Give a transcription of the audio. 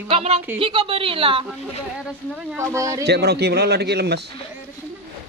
Kok meronggi kok beri lah. Cè' meronggi malolo dikit lemes.